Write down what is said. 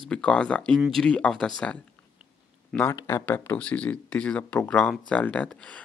Because the injury of the cell, not apoptosis. This is a programmed cell death.